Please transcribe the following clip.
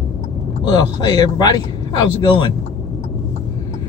Well, hey everybody, how's it going?